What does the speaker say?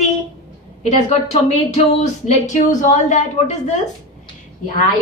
See, it has got tomatoes, lettuce, all that. What is this? Yeah,